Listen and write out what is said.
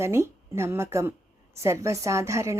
నమ్మకం. సర్వసాధారణ.